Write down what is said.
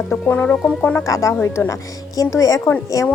তো কোনো রকম কোনো কাদা হইতো না। কিন্তু এখন এমন।